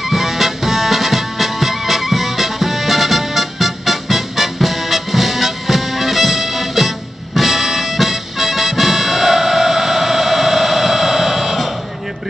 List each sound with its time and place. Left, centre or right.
0.0 s music: centre